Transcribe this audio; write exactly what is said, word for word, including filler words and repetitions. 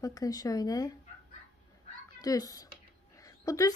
Bakın şöyle düz. Bu düz.